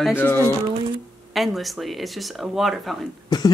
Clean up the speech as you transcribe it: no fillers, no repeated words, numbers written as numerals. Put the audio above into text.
And she's been drooling endlessly. It's just a water fountain.